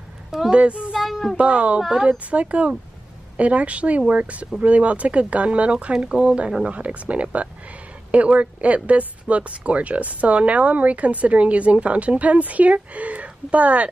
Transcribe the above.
this bow, but it's like a, it actually works really well. It's like a gunmetal kind of gold. I don't know how to explain it, but this looks gorgeous. So now I'm reconsidering using fountain pens here, but